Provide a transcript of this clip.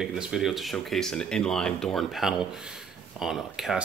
Making this video to showcase an inline door and panel on a cast.